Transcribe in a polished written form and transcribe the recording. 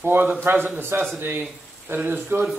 For the present necessity, that it is good.